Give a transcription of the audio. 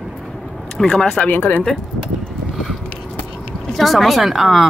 Mi cámara está bien caliente. Estamos en